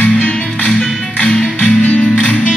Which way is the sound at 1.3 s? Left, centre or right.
Left.